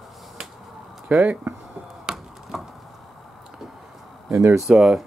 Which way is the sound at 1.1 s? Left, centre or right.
Centre.